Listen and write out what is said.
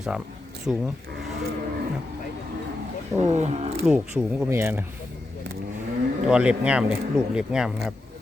สามสูง นะครับ โอ้ลูกสูงก็มีนะ ตัวเล็บงามเลยลูกเล็บงามนะครับ